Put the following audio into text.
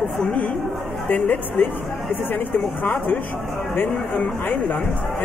Kakophonie, denn letztlich ist es ja nicht demokratisch, wenn ein Land